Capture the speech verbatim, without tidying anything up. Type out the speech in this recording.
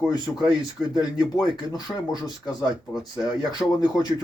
Якоїсь української дальнібойки. Ну, що я можу сказати про це? Якщо вони хочуть.